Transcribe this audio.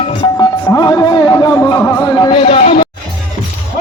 Hare Ram Hare Ram.